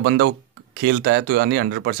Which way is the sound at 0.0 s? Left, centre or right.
Right.